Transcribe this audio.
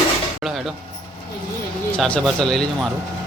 હેડો હેડો, 400 1200 લઈ લેજો મારું.